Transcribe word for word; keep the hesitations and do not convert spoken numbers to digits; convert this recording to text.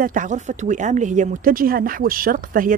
تاع غرفة وئام اللي هي متجهة نحو الشرق، فهي.